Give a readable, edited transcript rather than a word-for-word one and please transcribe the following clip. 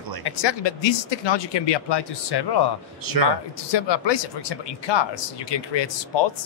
Exactly, but this technology can be applied to several places. For example, in cars, you can create spots.